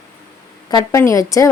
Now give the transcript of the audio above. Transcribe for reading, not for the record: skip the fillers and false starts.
cut பண்ணி வச்ச